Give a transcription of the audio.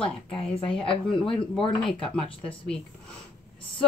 Black, guys. I haven't worn makeup much this week. So.